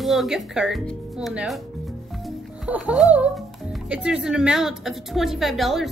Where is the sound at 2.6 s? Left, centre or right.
Centre.